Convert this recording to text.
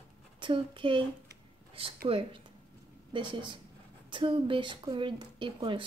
2k squared. This is 2b squared equals